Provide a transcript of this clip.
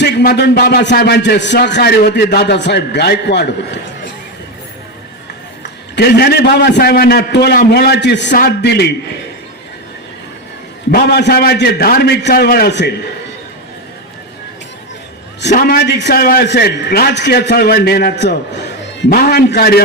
मधून बाबासाहेबांचे सहकारी होते दादासाहेब गायकवाड होते, की ज्यांनी बाबासाहेबांना तोला मोलाची साथ दिली. बाबासाहेबांची धार्मिक चळवळ असेल, सामाजिक चळवळ असेल, राजकीय चळवळ नेण्याचं महान कार्य.